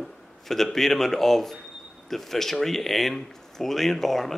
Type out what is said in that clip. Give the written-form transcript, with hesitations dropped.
For the betterment of the fishery and for the environment.